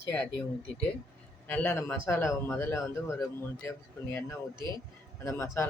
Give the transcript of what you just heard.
அதையும் ஊற்றிட்டு நல்லா அந்த மசாலாவை முதல்ல வந்து ஒரு 3 டேபிள் ஸ்பூன் எண்ணெய் ஊற்றி அந்த மசாலா.